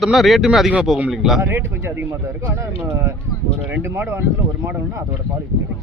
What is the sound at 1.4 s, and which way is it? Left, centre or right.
Speech, right.